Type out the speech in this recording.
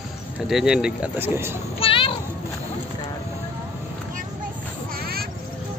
Hadiahnya yang di atas guys.